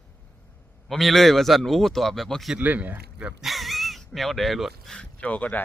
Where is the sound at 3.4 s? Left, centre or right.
Centre.